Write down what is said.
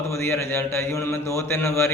ودھیا رزلٹ ہے جی۔ ہن میں دو تن واری۔